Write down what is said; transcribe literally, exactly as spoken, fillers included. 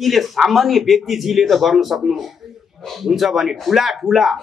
सामान्य व्यक्तिजीले त गर्न सक्नु हुन्छ भने ठुला ठुला।